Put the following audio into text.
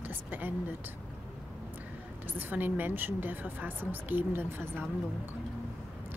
Das beendet. Das ist von den Menschen der verfassungsgebenden Versammlung.